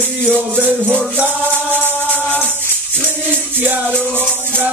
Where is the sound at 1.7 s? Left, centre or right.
Left.